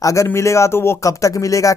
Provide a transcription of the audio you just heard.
अगर मिलेगा तो वो कब तक मिलेगा,